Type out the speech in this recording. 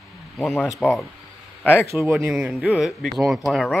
One last bog. I actually wasn't even going to do it because I only plan on running.